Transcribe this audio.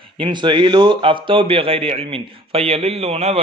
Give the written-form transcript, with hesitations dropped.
இன் சுஇலு அஃப்தௌ பிகைரி இல்மின் ஃபயலில்லூன.